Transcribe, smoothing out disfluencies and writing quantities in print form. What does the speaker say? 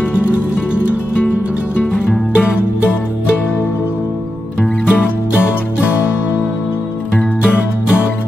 (no speech)